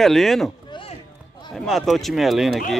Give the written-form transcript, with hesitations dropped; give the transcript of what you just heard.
Melino. Vai matar o time Melino aqui.